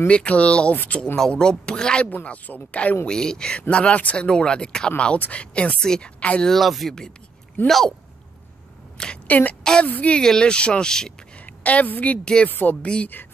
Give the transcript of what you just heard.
Mek lɔv to una, wi dɔn brayb una sɔm kayn we, na da tɛm de una de kam awt ɛn se, "I love you, baby." No. In every relationship, ɛvri de fɔ bi